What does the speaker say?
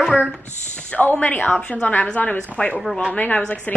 There were so many options on Amazon. It was quite overwhelming. I was like sitting